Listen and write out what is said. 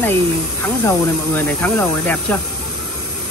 Này thắng dầu này mọi người này, thắng dầu này đẹp chưa?